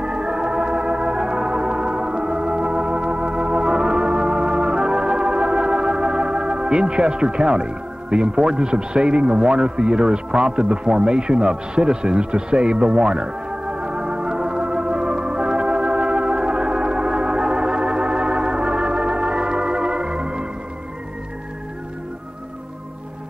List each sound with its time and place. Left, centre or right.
0.0 s music: right